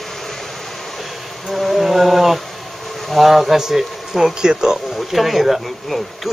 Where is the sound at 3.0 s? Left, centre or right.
Centre.